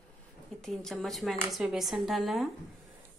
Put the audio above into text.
ये 3 चम्मच मैंने इसमें बेसन डाला है।